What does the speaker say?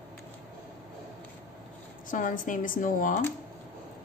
Someone's name is Noah.